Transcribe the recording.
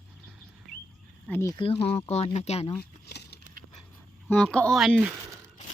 อันนี้คือห่อก่อนนะจ้ะเนาะ ห่อก่อน